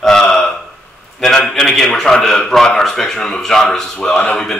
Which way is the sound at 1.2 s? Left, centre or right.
Centre.